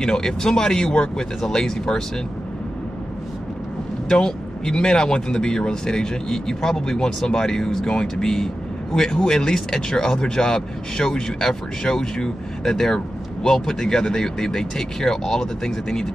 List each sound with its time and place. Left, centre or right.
0.0 s speech: centre
4.1 s speech: centre